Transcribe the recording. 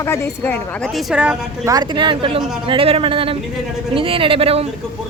மகாதேசிகாய நம. அகத்தீஸ்வரா, வாரத்தில் நாட்களிலும் நடைபெறும் அன்னதானம் இனிதே நடைபெறவும்.